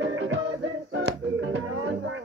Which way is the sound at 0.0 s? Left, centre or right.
Right.